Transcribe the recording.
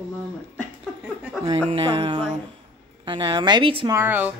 Moment. I know. I know. Maybe tomorrow.